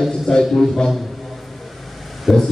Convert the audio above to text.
Zeit durchmachen. Das